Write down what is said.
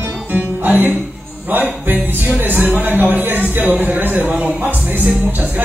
¿Alguien? ¿No hay? Bendiciones, hermana Cabanillas Izquierdo. Muchas gracias, hermano Max. Me dice muchas gracias.